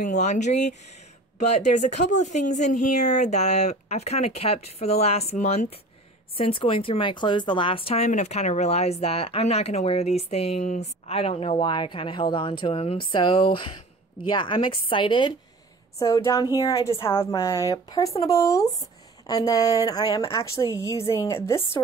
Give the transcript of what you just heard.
Laundry, but there's a couple of things in here that I've kind of kept for the last month since going through my clothes the last time, and I've kind of realized that I'm not going to wear these things. I don't know why I kind of held on to them. So yeah, I'm excited. So down here I just have my personables, and then I am actually using this